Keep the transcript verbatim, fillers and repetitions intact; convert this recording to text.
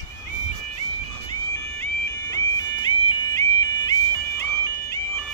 (no speech)